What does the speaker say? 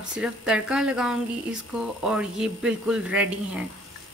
सिर्फ तड़का लगाऊंगी इसको और ये बिल्कुल रेडी हैं।